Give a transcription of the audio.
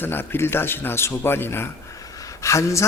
빌닷이나 소발이나 한